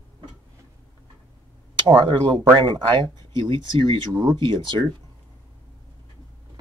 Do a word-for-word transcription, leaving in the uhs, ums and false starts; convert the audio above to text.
All right, there's a little Brandon Aiyuk Elite Series rookie insert.